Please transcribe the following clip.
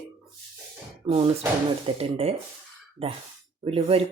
3 spoon എടുത്തിട്ടുണ്ട്. ഇതാ ഉലുവ ഒരു.